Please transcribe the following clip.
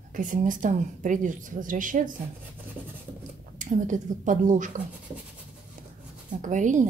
К этим местам придется возвращаться. Вот эта вот подложка акварельная.